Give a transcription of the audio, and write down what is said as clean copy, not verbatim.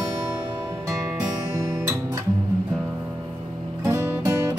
(no speech)